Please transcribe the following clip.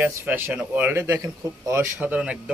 Fashion ওয়ার্ল্ডে দেখেন খুব অসাধারণ একদম।